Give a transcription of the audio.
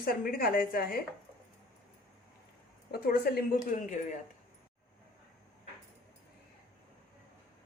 मीठ घालायचं आहे व थोडंसं लिंबू पिळून घेऊयात.